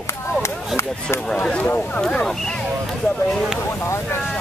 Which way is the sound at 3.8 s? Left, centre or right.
Left.